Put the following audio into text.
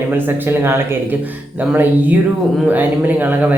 Animal സെക്ഷനിലും കാണൊക്കെ ആയിരിക്കും നമ്മൾ ഈ ഒരു ആനിമലും കാണൊക്കെ.